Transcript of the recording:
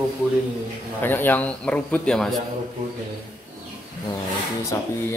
Ini banyak yang merubut ya, Mas. Yang merubut ya. Nah, ini sapi.